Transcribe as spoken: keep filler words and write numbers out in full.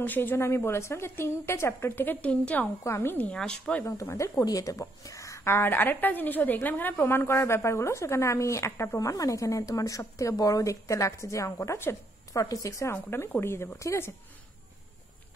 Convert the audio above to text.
সেই জন্য আমি বলেছিলাম যে তিনটে চ্যাপ্টার থেকে তিনটে অঙ্ক আমি নিয়ে আসবো এবং তোমাদের করিয়ে দেবো। আর আরেকটা জিনিসও দেখলাম এখানে প্রমাণ করার ব্যাপারগুলো, সেখানে আমি একটা প্রমাণ, মানে এখানে তোমার সব থেকে বড় দেখতে লাগছে যে অঙ্কটা, ফর্টি সিক্সের অঙ্কটা আমি করিয়ে দেবো, ঠিক আছে।